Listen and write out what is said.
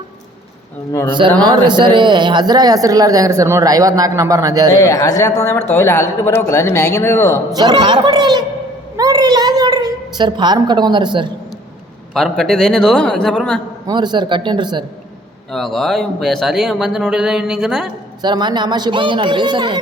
ನೋಡ್ರಿ. ಸರ್, ನೋಡ್ರಿ ಸರ್, ಹಜ್ರಾಗ ಹೆಸರು ಇರ್ಲಾರ್ದ ಹೆಂಗ್ರಿ ಸರ್? ನೋಡ್ರಿ, 54 ನಂಬರ್ ನಂದೇ. ಏ, ಹಾಜ್ರಿ ಅಂತ ಮಾಡ್ತಾವ ಇಲ್ಲ, ಹಾಲ್ರಿ ಬರೋಕಲ್ಲ ನಿಮ್ಮ ಮ್ಯಾಗಿನ ಇದು. ಸರ್, ಫಾರ್ಮ್ ನೋಡ್ರಿ ಇಲ್ಲಿ, ನೋಡ್ರಿ ಇಲ್ಲ ನೋಡ್ರಿ. Sir, form ಕಟ್ಕೊಂಡಾರಿ sir. Form ಕಟ್ಟಿದೇನಿದು, exam form? ಹ್ಞೂ ರೀ ಸರ್, ಕಟ್ಟೇನ್ರಿ ಸರ್. ಯಾವಾಗ ಸಾಲಿ ಬಂದು ನೋಡಿಲ್ಲ ನಿಂಗನ? ಸರ್, ಮೊನ್ನೆ ಅಮಾಸಿ ಬಂದಿನಲ್ರಿ ಸರ್.